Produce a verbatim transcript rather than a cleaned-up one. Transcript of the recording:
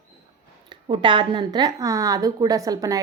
ಊಟ ಆದ ನಂತರ ಅದು ಕೂಡ ಸ್ವಲ್ಪ.